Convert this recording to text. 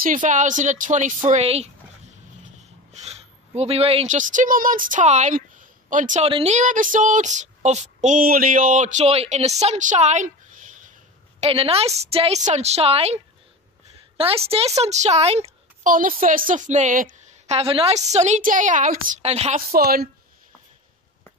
2023. We'll be waiting just 2 more months' time until the new episode of All Your Joy in the Sunshine. In a nice day sunshine. Nice day sunshine on the 1st of May. Have a nice sunny day out and have fun.